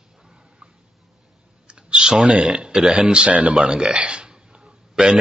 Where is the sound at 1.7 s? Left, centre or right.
Right.